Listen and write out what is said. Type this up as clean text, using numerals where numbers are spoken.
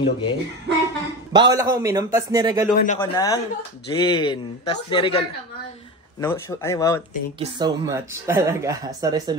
Lugi. Bawal ako uminom, tas niregaluhan ako ng gin. Tas niregal... No, ay wow, thank you so much talaga sa resolution.